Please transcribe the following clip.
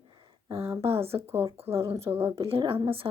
Bazı korkularınız olabilir ama.